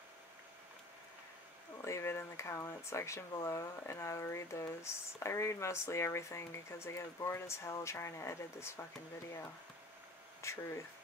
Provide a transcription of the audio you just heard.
Leave it in the comment section below and I will read those. I read mostly everything because I get bored as hell trying to edit this fucking video. Truth.